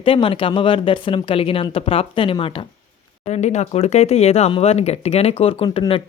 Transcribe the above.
అయితే మనకి అమ్మవారి దర్శనం కలిగినంత ప్రాప్తి అనమాట. అండి నా కొడుకైతే ఏదో అమ్మవారిని గట్టిగానే కోరుకుంటున్నట్టు.